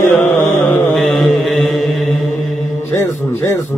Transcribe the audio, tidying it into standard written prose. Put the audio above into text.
शेर सुन, शेर सुन।